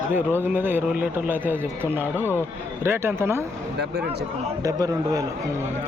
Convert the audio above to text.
ఇది రోజు మీద 20 లీటర్లు అయితే చెప్తున్నాడు. రేట్ ఎంతనా? 72 చెప్పండి. 72,000.